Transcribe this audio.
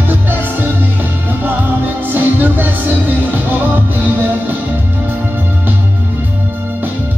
The best of me, come on and take the rest of me, oh baby.